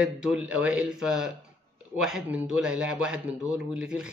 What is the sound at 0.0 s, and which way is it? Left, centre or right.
A man's voice, centre.